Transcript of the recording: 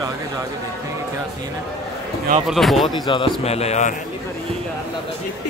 आगे जाके देखते हैं कि क्या सीन है। यहाँ पर तो बहुत ही ज़्यादा स्मेल है यार।